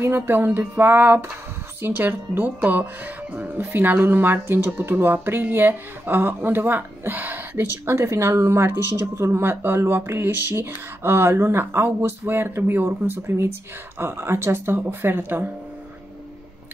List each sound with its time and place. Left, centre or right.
0.0 s speech: right